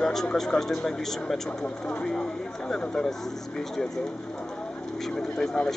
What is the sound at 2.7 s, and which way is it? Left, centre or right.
Speech, centre.